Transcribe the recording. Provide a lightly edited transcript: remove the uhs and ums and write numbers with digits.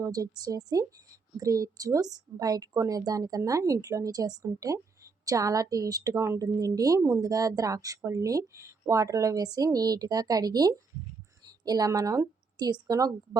రోజు వచ్చేసి grape juice బయట కొనేదానికన్నా ఇంట్లోనే చేసుకుంటే చాలా టేస్ట్గా ఉంటుందండి. ముందుగా ద్రాక్ష పళ్ళని వాటర్లో వేసి నీట్గా కడిగి ఇలా మనం తీసుకొని ఒక.